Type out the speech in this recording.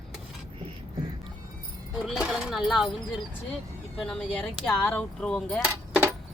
உருளைக்கிழங்கு நல்லா அவிஞ்சிருச்சு. இப்போ நம்ம இறக்கி ஆற விட்டுருவோங்க.